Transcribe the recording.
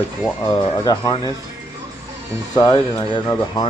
Like I got harness inside, and I got another harness.